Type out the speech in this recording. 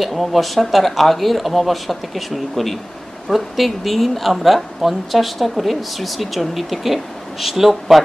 অমাবস্যা, তার আগের অমাবস্যা থেকে শুরু করি। প্রত্যেক দিন আমরা 50টা করে শ্রী শ্রী চণ্ডী থেকে শ্লোক পাঠ।